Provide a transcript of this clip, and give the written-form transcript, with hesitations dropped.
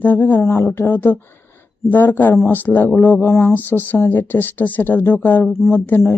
হবে, কারণ আলুটাও তো দরকার মশলাগুলো বা মাংসর সঙ্গে যে টেস্টটা সেটা ঢোকার মধ্যে। নইলে।